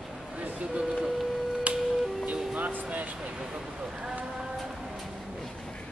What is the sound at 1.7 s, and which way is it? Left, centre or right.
Music, right.